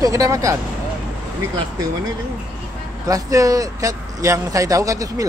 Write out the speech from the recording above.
Untuk kedai makan. Ini kluster mana tu? Kluster yang saya tahu kata 9.